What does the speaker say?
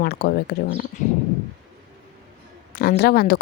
ಮಾಡ್ಕೋಬೇಕ್ರಿ ಇವನ್ನ. ಅಂದ್ರೆ ಒಂದು.